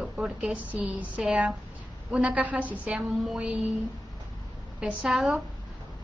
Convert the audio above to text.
Porque si sea una caja, si sea muy pesado.